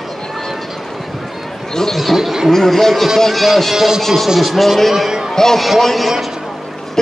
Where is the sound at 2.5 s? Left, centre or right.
Centre.